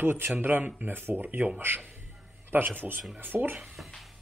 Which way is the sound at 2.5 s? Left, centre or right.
Right.